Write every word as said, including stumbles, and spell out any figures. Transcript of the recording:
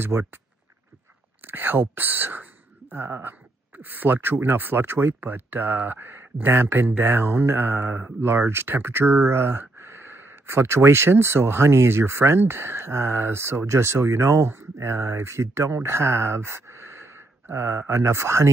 What helps uh, fluctuate, not fluctuate, but uh, dampen down uh, large temperature uh, fluctuations. So honey is your friend. Uh, so just so you know, uh, if you don't have uh, enough honey,